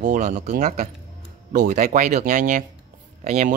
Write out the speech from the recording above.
Vô là nó cứng ngắc này. Đổi tay quay được nha anh em. Anh em muốn.